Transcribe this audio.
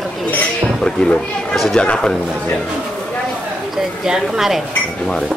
Per kilo. Sejak kapan ini naiknya? Sejak kemarin. Kemarin.